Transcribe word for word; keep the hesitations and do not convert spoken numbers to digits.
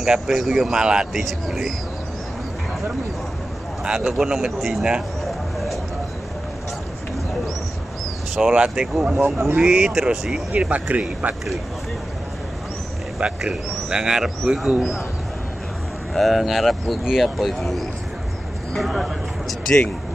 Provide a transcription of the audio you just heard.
Kabeh ku yo malati jebule. Aku ku nang Madinah. Salat iku mburi terus iki pagere, pagere. Eh, pager. Lah ngarepku iku eh ngarepku iki apa iki? Jeding.